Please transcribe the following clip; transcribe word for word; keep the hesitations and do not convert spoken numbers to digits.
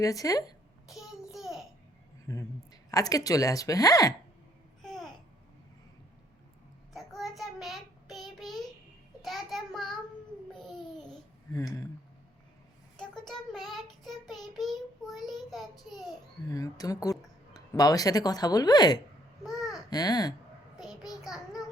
গেছে। খেলতে। হুম, আজকে চলে আসবে, হ্যাঁ। হ্যাঁ, দেখো এটা ম্যাক বেবি, এটা একটা মাম্মি। হুম। দেখো তো ম্যাক বেবি বলে গেছে। হুম, তুমি কু- বাবার সাথে কথা বলবে? মা। হ্যাঁ। বেবি কান্না।